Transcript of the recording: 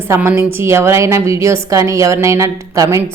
సంబంధించి ఎవరైనా వీడియోస్ కానీ ఎవరినైనా కమెంట్స్.